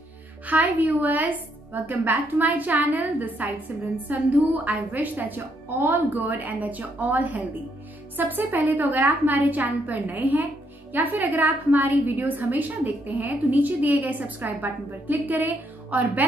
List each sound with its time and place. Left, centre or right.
0.5 s a woman's voice: right